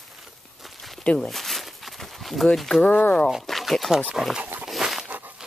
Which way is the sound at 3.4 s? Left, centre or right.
Centre.